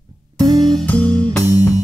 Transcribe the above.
(no speech)